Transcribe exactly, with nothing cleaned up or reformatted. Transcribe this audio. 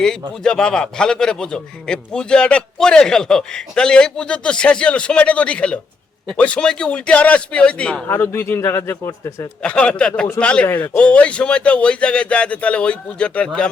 এই পূজা বাবা ভালো করে বোঝো, এই পূজাটা করে গেল, তাহলে এই পুজো তো শেষ হলো, সময়টা তো ঠিক হলো। ওই সময় কি উল্টে আর আসবি ওই দিন? আরো দুই তিন জায়গা যে করতেছে। তাহলে ও ওই সময়টা ওই জায়গায় যায়, তাহলে ওই পূজাটার।